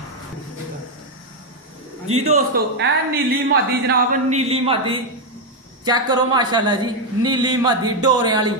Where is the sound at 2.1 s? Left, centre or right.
Centre.